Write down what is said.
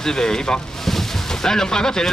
是袂一包，来200个一个。